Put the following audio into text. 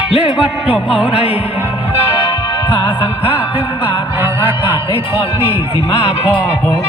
เลวัดจมเอาใด ผ้าสังฆาถึงบาทออกอากาศได้ตอนนี้สิมาพ่อผม